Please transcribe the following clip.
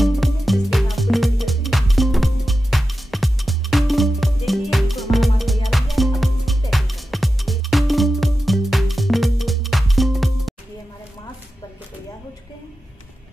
हुई है, इसलिए मैं आपको इसकी पैकिंग नहीं दिखा रही हूँ। देखिए ये बिल्कुल हमारा मास्क तैयार हो गया है। अब हम इसकी पैकिंग कर लेते हैं। ये हमारे मास्क बनके तैयार हो चुके हैं।